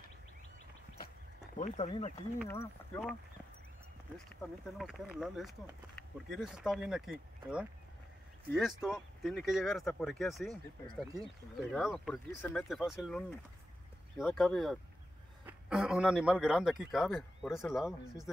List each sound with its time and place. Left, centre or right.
1.6 s speech: left
2.4 s speech: centre
4.4 s speech: centre
11.6 s speech: centre
14.2 s speech: centre